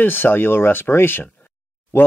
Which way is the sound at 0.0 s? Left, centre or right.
Left.